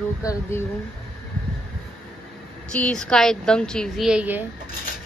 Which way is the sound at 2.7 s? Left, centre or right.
Centre.